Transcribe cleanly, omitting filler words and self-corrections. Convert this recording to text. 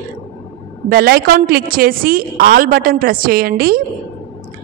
Bell icon click చేసి all button press చేయండి.